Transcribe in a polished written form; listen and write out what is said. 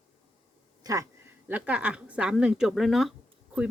ค่ะ แล้วก็อ่ะ31จบแล้วเนาะคุย